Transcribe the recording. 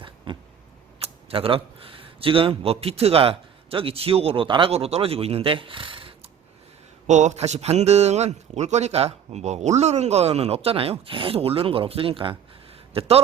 자, 그럼 지금 뭐 비트가 저기 지옥으로 나락으로 떨어지고 있는데 뭐 다시 반등은 올 거니까 뭐 오르는 거는 없잖아요. 계속 오르는 건 없으니까 이제.